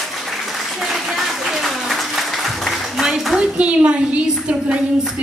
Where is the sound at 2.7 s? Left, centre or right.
Centre.